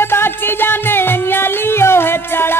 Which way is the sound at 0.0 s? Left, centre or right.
Left.